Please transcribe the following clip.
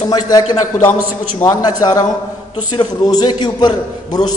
समझता है कि मैं खुदावंद से कुछ मांगना चाह रहा हूं तो सिर्फ रोज़े के ऊपर भरोसा।